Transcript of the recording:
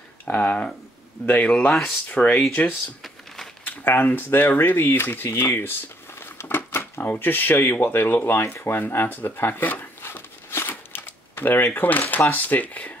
They last for ages and they're really easy to use. I'll just show you what they look like when out of the packet. They come in a plastic